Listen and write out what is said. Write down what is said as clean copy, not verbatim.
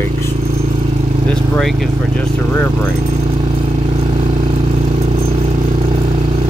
This brake is for just the rear brake.